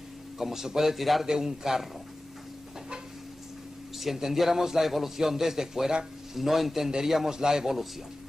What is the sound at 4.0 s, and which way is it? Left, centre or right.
A man's voice, centre.